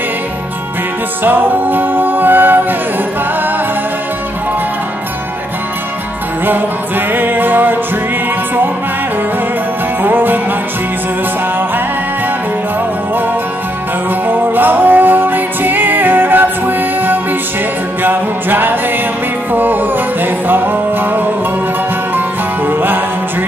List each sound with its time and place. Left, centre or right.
1.2 s music: right
7.1 s music: right
10.0 s music: right
14.2 s music: right
22.7 s music: right